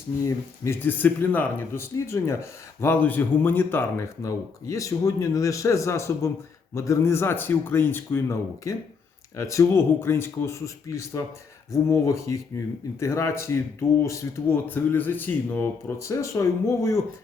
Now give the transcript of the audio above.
Міждисциплінарні дослідження в галузі гуманітарних наук є сьогодні не лише засобом модернізації української науки, цілого українського суспільства в умовах їхньої інтеграції до світового цивілізаційного процесу, а й умовою